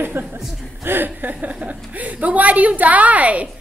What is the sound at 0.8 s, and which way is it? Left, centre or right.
Speech, right.